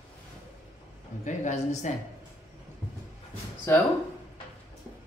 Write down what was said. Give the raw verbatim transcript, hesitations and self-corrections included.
Okay, you guys understand? So,